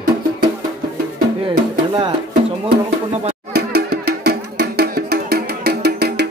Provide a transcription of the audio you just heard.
हे ह्याला समोर पुन्हा.